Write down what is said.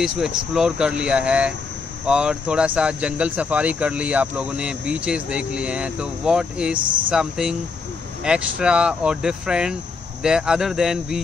इसको एक्सप्लोर कर लिया है और थोड़ा सा जंगल सफारी कर ली आप लोगों ने, बीचेस देख लिए हैं, तो what is something extra और different other than.